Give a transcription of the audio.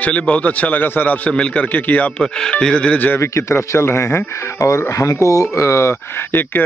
चलिए, बहुत अच्छा लगा सर आपसे मिल करके कि आप धीरे धीरे जैविक की तरफ चल रहे हैं और हमको एक।